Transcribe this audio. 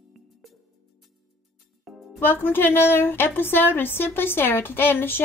Welcome to another episode of Simply Sarah. Today on the show,